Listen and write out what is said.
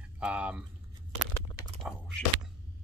Oh shit.